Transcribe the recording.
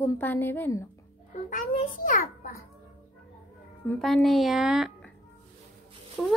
Empane benok. Empane siapa? Empane ya.